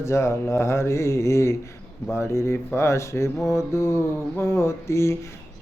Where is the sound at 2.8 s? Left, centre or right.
Left.